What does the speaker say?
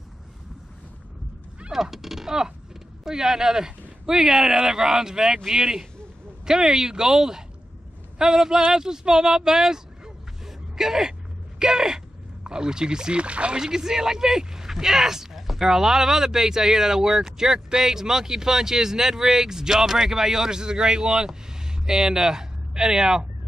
Oh, we got another bronzeback beauty. Come here, you gold. Having a blast with smallmouth bass. Come here, come here. I wish you could see it. I wish you could see it like me. Yes! There are a lot of other baits out here that'll work. Jerk baits, monkey punches, Ned rigs, Jawbreaker by Yoder's is a great one. And anyhow,